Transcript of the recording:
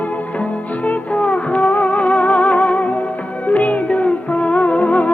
সে তো হয় মৃদু।